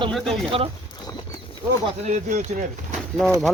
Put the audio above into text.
না, ভালো।